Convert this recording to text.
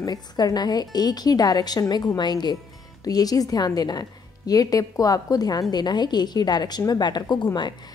Mix करना है, एक ही डायरेक्शन में घुमाएंगे, तो ये चीज़ ध्यान देना है। ये टिप को आपको ध्यान देना है कि एक ही डायरेक्शन में बैटर को घुमाएं।